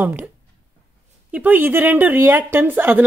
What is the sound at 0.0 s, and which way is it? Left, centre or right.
Speech, right.